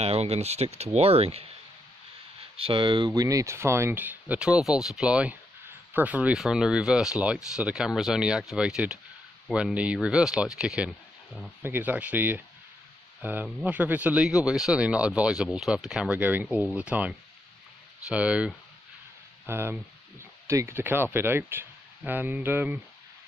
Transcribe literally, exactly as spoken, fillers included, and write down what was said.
Now I'm gonna stick to wiring. So we need to find a twelve volt supply, preferably from the reverse lights, so the camera's only activated when the reverse lights kick in. I think it's actually, um, I'm not sure if it's illegal, but it's certainly not advisable to have the camera going all the time. So um, dig the carpet out and um,